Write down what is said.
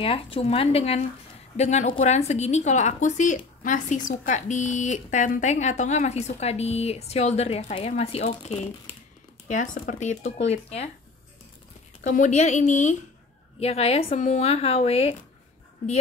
Ya, cuman dengan ukuran segini kalau aku sih masih suka di tenteng atau enggak masih suka di shoulder ya kak ya, masih oke. Ya, seperti itu kulitnya. Kemudian ini ya kak ya, semua HW. Dia.